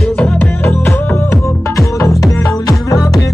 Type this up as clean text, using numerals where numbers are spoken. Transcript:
Deus abençoou, todos têm o livre-arbítrio.